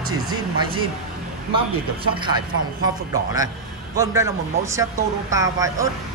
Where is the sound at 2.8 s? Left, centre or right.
Centre.